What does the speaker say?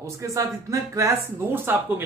उसके साथ इतने क्रैश नोट्स आपको।